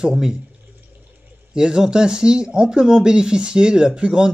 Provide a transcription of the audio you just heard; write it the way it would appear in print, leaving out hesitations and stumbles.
Fourmis. Et elles ont ainsi amplement bénéficié de la plus grande